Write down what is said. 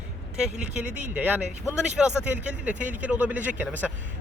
Tehlikeli değil de, yani bundan hiçbir aslında tehlikeli değil de tehlikeli olabilecek yani. Mesela.